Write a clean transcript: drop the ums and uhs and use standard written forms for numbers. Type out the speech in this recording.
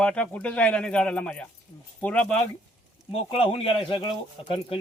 वाटा कुठेच राहिला नाही झाडाला माझ्या. पुरा बाग मोकळा होऊन गेला सगळं. खणखण.